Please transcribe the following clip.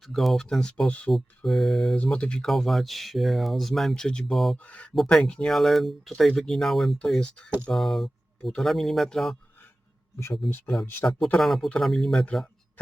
go w ten sposób zmodyfikować, zmęczyć, bo pęknie, ale tutaj wyginałem, to jest chyba 1,5 mm. Musiałbym sprawdzić. Tak, 1,5 na 1,5 mm.